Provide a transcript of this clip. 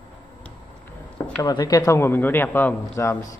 Các bạn thấy cái thông của mình có đẹp không? Giờ mình